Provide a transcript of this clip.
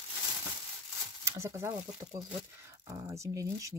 Заказала вот такой вот земляничный.